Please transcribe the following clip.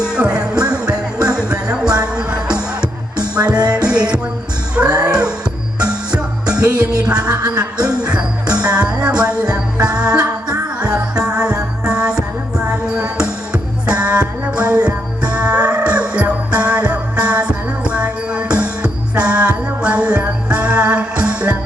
แบ่งมั่งแบ่งมั่งแต่ละวัน มาเลยพี่ชน อะไร พี่ยังมีภาระอันหนักอึ้ง สารวันหลับตา หลับตา หลับตาหลับตาสารวัน สารวันหลับตา หลับตาหลับตาสารวัน สารวันหลับตาหลับ